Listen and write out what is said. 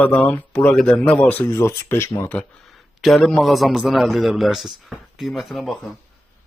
Buradan bura qədər nə varsa 135 manata. Gəlib mağazamızdan əldə edə bilərsiniz. Qiymətinə baxın.